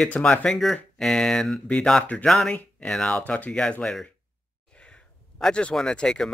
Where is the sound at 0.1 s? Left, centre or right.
Centre.